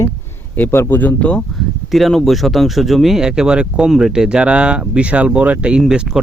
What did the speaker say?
এপার পর্যন্ত 93% জমি একেবারে কম রেটে। যারা বিশাল বড় একটা ইনভেস্ট।